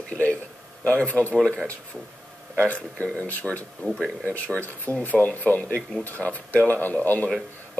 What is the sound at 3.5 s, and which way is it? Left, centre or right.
Speech, right.